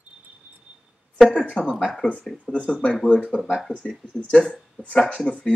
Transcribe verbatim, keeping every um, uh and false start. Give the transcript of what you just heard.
Separate from a macrostate, so this is my word for a macrostate, which is just a fraction of